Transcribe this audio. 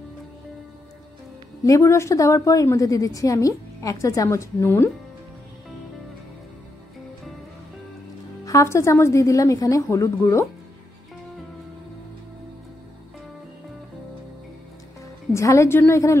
লেবুর রসটা দেওয়ার পর এর মধ্যে দিয়ে দিচ্ছি আমি 1 চা চামচ নুন, হাফ চা চামচ দিয়ে দিলাম এখানে হলুদ গুঁড়ো। ঝালের জন্য এখানে